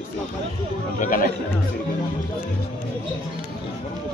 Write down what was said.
Zvakanaka.